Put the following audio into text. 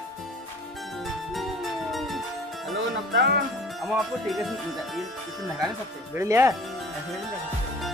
Hello नमस्कार, हम आपको टीके से इसे नहला नहीं सकते। ले लिया ऐसे नहीं कर सकते।